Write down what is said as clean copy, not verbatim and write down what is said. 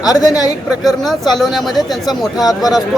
अर्धन्यायिक प्रकरणं चालवण्यामध्ये त्यांचा मोठा हातभार असतो.